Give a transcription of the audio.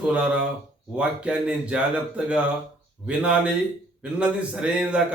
వాక్యాన్ని జాగ్రత్తగా వినాలి. విన్నది సరైనదా?